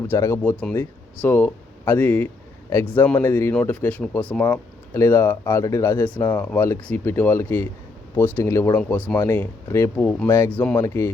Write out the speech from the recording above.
జరగబోతుంది. సో అది ఎగ్జామ్ అనేది రీనోటిఫికేషన్ కోసమా లేదా ఆల్రెడీ రాసేసిన వాళ్ళకి సిపిటి వాళ్ళకి పోస్టింగ్లు ఇవ్వడం కోసమా అని రేపు మ్యాక్సిమం మనకి.